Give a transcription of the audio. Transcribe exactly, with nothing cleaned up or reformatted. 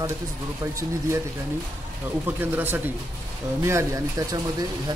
अडतीस हजार रुपयाची निधी या ठिकाणी उपकेंद्रासाठी मिळाली आणि त्याच्यामध्ये ह्या.